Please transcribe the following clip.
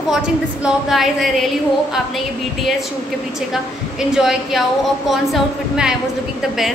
Watching this vlog guys, I really hope आपने ये BTS shoot के पीछे का एंजॉय किया हो और कौन से आउटफिट में I was looking the best.